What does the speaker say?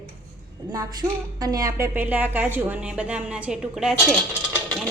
નાખશું અને આપણે પહેલાં કાજુ અને બદામના જે ટુકડા છે એને.